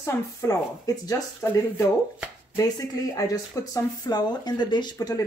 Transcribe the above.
Some flour. It's just a little dough. Basically, I just put some flour in the dish, put a little